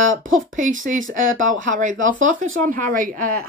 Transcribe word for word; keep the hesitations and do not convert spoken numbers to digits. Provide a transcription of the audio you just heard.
Uh, puff pieces about Harry. They'll focus on Harry. Uh,